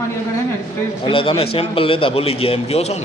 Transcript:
એટલે તમે સેમ્પલ લેતા ભૂલી ગયા એમ કહો છો ને?